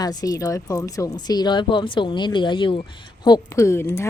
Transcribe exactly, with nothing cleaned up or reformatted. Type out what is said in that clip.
สี่ร้อยพร้อมส่ง สี่ร้อยพร้อมส่งนี่เหลืออยู่หกผืน